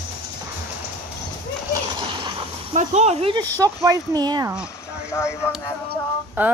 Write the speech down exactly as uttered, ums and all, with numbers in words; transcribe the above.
My god, who just shockwaved me out? Sorry, wrong avatar.